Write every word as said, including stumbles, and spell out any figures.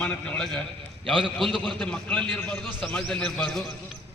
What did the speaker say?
ಸಮಾನತೆ ಒಳಗೆ ಯಾವುದೇ ಕುಂದು ಕೊರತೆ ಮಕ್ಕಳಲ್ಲಿ ಇರಬಾರ್ದು, ಸಮಾಜದಲ್ಲಿ ಇರಬಾರ್ದು.